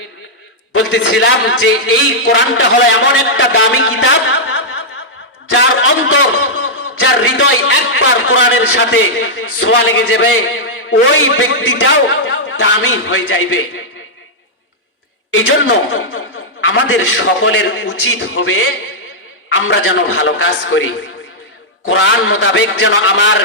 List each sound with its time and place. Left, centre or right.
0.7 s a man's voice: left
15.9 s a man's voice: left